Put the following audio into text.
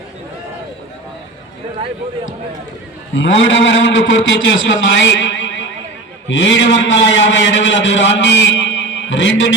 మూడవ రౌండ్ పూర్తి చేసుకున్నాయి. 750 అడుగుల దూరాన్ని 2.